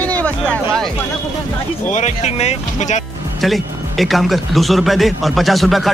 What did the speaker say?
नहीं बचता है भाई। ओवर एक्टिंग नहीं, 50। चले एक काम कर, 200 रुपए दे और 50 रुपए काट।